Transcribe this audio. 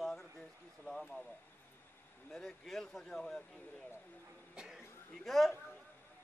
बागड़ देश की सलाम आवा, मेरे गेल सजा होया कींगरे वाला, ठीक है।